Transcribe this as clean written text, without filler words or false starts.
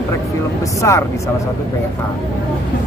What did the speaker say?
Kontrak film besar di salah satu PH.